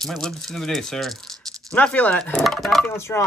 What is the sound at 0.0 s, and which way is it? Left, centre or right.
Speech, centre.